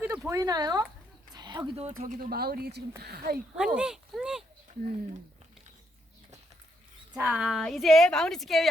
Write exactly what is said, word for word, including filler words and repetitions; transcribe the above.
저기도 보이나요? 저기도 저기도 마을이 지금 다 있고. 언니, 언니. 음. 자, 이제 마무리 짓게요.